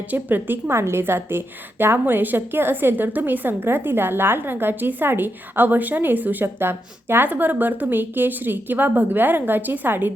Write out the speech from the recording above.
प्रतीक मानले जाते. त्यामुळे शक्य असेल तर तुम्ही संक्रांतीला लाल रंगाची साडी अवश्य नेसू शकता. त्याचबरोबर तुम्ही केशरी किंवा भगव्या रंगाची साडी.